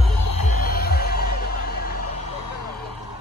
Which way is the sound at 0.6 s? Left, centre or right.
Left.